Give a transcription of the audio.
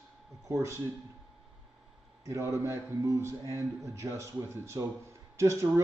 Of course, it automatically moves and adjusts with it. So just a real